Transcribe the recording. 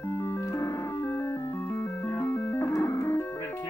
Yeah. Red.